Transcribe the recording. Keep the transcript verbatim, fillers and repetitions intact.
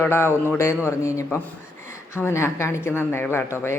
ഒന്നുകൂടെ എന്ന് പറഞ്ഞു കഴിഞ്ഞപ്പം അവനാ കാണിക്കുന്ന നെകളാട്ടോ.